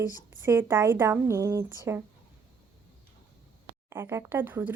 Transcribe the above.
সে তাই দাম নিয়ে নিচ্ছে। এক একটা ধুতরো।